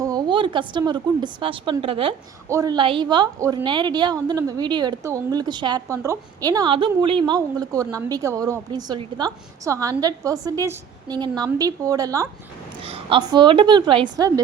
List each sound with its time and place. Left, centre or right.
0.0 s a woman's voice: centre